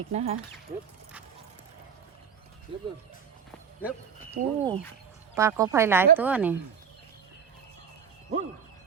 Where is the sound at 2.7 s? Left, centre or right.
Centre.